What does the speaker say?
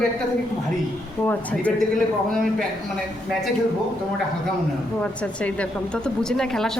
ব্যাটটা থেকে একটু ভারী। ও আচ্ছা। ভারী ব্যাট গেলে কখন আমি মানে ম্যাচে খেলবো তখন ওটা হালকা মনে হবে। ও আচ্ছা আচ্ছা, এই দেখো, আমি তো বুঝি না খেলা।